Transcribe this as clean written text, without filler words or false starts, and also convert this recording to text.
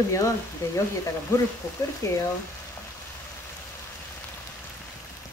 그러면 이제 여기에다가 물을 붓고 끓을게요.